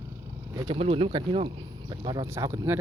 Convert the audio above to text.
เดี๋ยวจะมาลุ้นนำกันพี่น้อง บัดบ่าวดอนสาวขึ้นเฮือ